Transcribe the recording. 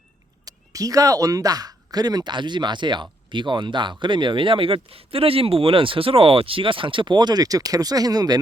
비가 온다 그러면 따주지 마세요. 비가 온다 그러면, 왜냐하면 이걸 떨어진 부분은 스스로 지가 상처 보호 조직, 즉 캐루스가 형성되는.